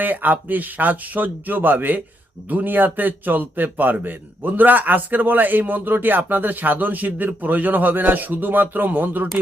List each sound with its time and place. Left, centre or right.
0.0 s a man's voice: right